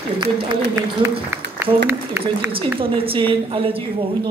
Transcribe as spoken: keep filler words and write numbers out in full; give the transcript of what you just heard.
Ihr könnt alle in den Club kommen, ihr könnt ins Internet sehen, alle, die über hundert.